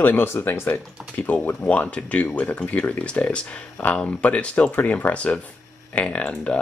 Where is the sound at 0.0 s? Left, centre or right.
Left.